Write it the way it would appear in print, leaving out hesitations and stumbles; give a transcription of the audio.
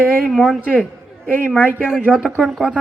এই মঞ্চে এই মাইকে আমি যতক্ষণ কথা।